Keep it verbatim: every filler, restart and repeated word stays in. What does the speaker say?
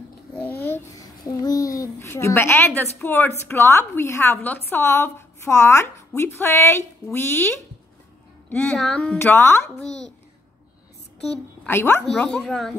Play. We jump. يبقى at the sports club we have lots of fun. We play, we Jump. Jump. We skip. We أيوه، برافو. Run.